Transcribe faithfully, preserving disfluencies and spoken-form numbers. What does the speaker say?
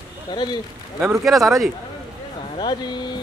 सारा जी। मैम रुकिए ना सारा जी। सारा जी।